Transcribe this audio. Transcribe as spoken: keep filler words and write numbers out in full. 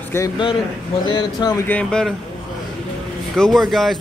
It's getting better. One day at a time, we getting better. Good work, guys.